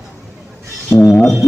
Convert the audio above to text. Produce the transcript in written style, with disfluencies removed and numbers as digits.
ಆತ್ಮೀಯ.